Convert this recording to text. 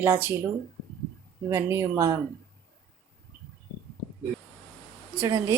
ఇలాచీలు ఇవన్నీ మనం చూడండి.